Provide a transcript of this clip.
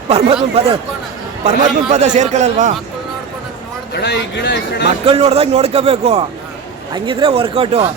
ಪರಮಾತ್ಮನ ಪದ ಸೇರ್ಕೊಳ್ಳಲ್ವಾ? ಮಕ್ಕಳು ನೋಡ್ದಾಗ ನೋಡ್ಕೋಬೇಕು, ಹಂಗಿದ್ರೆ ವರ್ಕೌಟು.